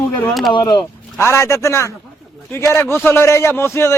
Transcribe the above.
আর আইতাতে না, তুই কে রে গোসল হয়ে যা মসিয়ে।